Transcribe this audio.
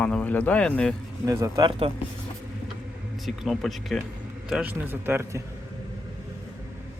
Виглядає, не затерто. Ці кнопочки теж не затерті.